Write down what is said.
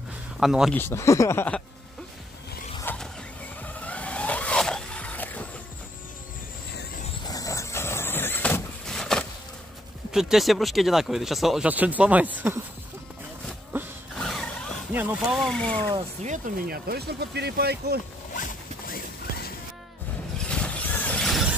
Аналогично. У тебя все прыжки одинаковые, сейчас что-нибудь сломается. Не, ну, по-моему, свет у меня точно под перепайку.